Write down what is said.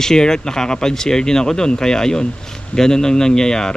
Share at nakakapag-share din ako doon. Kaya ayun, ganun ang nangyayari.